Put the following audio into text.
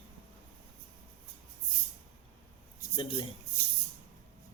ഇതല്ലേ?